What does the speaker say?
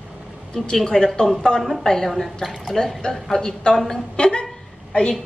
จริงๆ ข่อยก็ต้มตอนมันไปแล้วนะจ๊ะ ก็เลยเอาอีกตอนหนึ่ง เอาอีก